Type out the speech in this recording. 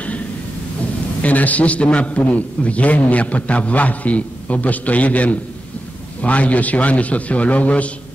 Ένα σύστημα που βγαίνει από τα βάθη, όπως το είδε ο Άγιος Ιωάννης ο Θεολόγος.